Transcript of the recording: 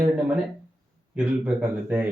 12ನೇ ಮನೆ ಇರಬೇಕಾಗುತ್ತೆ.